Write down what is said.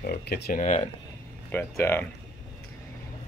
Little kitchenette. But